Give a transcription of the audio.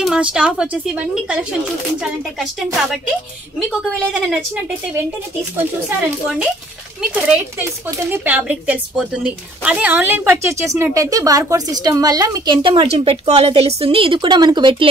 మా స్టాఫ్ వచ్చేసి ఇవన్నీ కలెక్షన్ చూపించాలంటే కష్టం కాబట్టి మీకు ఒకవేళ ఏదైనా నచ్చినట్టయితే వెంటనే తీసుకొని చూసారనుకోండి, మీకు రేట్ తెలిసిపోతుంది, ఫ్యాబ్రిక్ తెలిసిపోతుంది. అదే ఆన్లైన్ పర్చేస్ చేసినట్టయితే బార్కోడ్ సిస్టమ్ వల్ల మీకు ఎంత మార్జిన్ పెట్టుకోవాలో తెలుస్తుంది. ఇది కూడా మనకు వెట్.